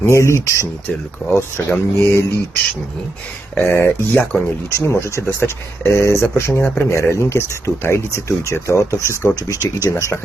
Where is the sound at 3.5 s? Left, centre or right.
Left.